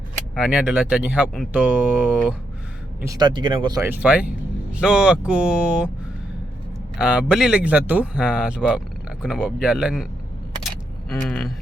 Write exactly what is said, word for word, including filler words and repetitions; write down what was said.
Ha, ni adalah charging hub untuk Insta tiga enam kosong X lima. So aku uh, beli lagi satu, ha, sebab aku nak buat berjalan. Hmm.